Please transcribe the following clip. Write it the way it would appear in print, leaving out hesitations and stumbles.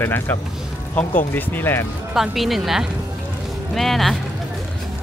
เลยนะกับฮ่องกงดิสนีย์แลนด์ ตอนปีหนึ่งนะ แม่นะ